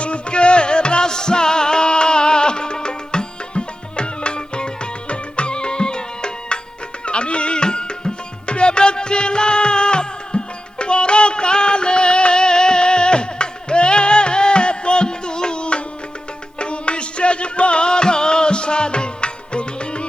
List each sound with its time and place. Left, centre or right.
0.0 s music: left